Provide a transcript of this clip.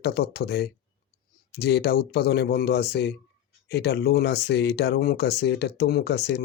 একটা তথ্য দেয় যে এটা উৎপাদনে বন্ধ আছে, এটার লোন আছে, এটার অমুক আছে, এটার তমুক আছে।